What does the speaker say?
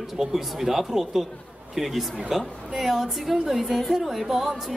좀 얻고 있습니다. 앞으로 어떤 계획이 있습니까? 네, 지금도 이제 새로 앨범 준비.